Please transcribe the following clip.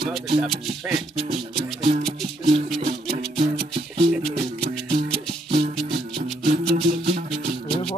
Not the pen.